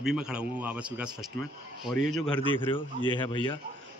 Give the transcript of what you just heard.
अभी मैं खड़ा हूँ आवास विकास फर्स्ट में, और ये जो घर देख रहे हो ये है भैया।